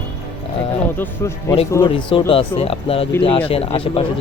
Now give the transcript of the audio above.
অনেকগুলো রিসোর্ট আছে। আপনারা যদি আসেন, আশেপাশে।